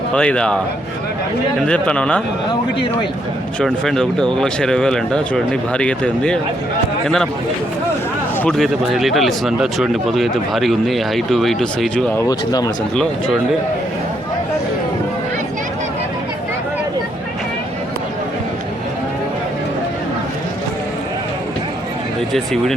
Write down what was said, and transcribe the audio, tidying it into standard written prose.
15? ఎంత చెప్తానవునా? 1.20. చూడండి ఫ్రెండ్స్, 1,20,000 అంట. చూడండి, భారీగా అయితే ఉంది. ఎందన్నా పూటకైతే 15 లీటర్లు ఇస్తుందంట. చూడండి, పొదుగు అయితే భారీగా ఉంది. Height, wait, size Ao Chintamani సంతలో. చూడండి. దయచేసి ఈ వీడియో.